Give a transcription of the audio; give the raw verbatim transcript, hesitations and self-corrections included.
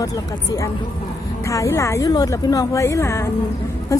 ถแล้วก็สิอัน ถ่ายอีหลาอยู่รถแล้วพี่น้องเพราะว่าอีหลาอันเพิ่น